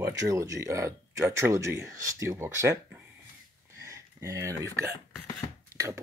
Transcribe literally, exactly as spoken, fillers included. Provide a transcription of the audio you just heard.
Trilogy, uh, trilogy steelbook set. And we've got a couple.